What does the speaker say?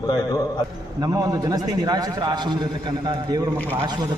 ಗೊತ್ತಾಯಿತು. ನಮ್ಮ ಒಂದು ಜನಸ್ನೇಹಿ ನಿರಾಶ್ರಿತರ ಆಶ್ರಮದಲ್ಲಿರ್ತಕ್ಕಂಥ ದೇವರ ಮಕ್ಕಳ ಆಶೀರ್ವಾದ.